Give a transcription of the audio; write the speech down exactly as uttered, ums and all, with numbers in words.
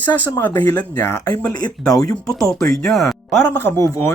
Isa sa mga dahilan niya ay maliit daw yung pototoy niya. Para makamove on,